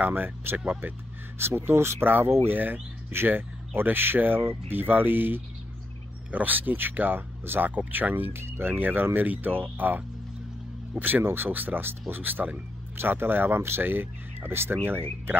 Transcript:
Necháme překvapit. Smutnou zprávou je, že odešel bývalý Rosnička Zákopčaník, to je mě velmi líto a upřímnou soustrast pozůstalým. Přátelé, já vám přeji, abyste měli krásný